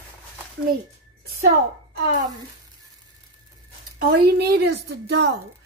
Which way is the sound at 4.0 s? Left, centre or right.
Right.